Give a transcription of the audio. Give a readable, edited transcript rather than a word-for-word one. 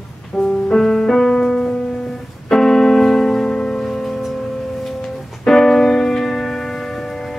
(no speech)